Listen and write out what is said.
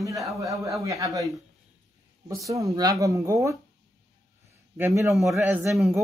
جميلة قوي قوي قوي يا حبايبي. بصوا العجوه من جوه جميلة ومورقه إزاي من جوه.